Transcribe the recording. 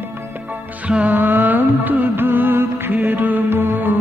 শ্রান্ত দুঃখের।